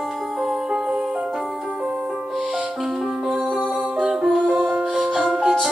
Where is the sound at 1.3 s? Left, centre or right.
Centre.